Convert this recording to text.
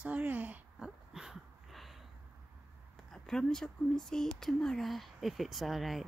Sorry. I promise I'll come and see you tomorrow, if it's alright.